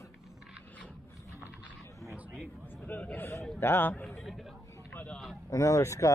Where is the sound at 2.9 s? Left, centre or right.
Left.